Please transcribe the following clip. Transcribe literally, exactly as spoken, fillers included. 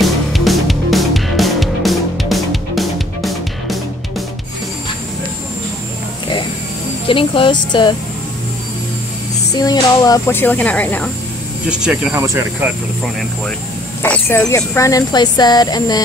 Okay, getting close to sealing it all up. What you're looking at right now? Just checking how much I got to cut for the front end play. Okay, so you have front end play set, and then